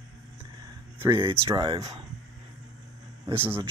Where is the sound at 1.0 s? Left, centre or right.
Right.